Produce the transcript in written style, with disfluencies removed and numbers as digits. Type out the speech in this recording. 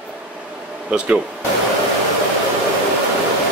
Let's go.